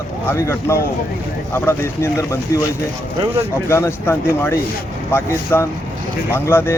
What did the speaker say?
આવી ઘટનાઓ આપણા દેશની અંદર બનતી હોય છે. અફઘાનિસ્તાનથી માંડી પાકિસ્તાન, બાંગ્લાદેશ.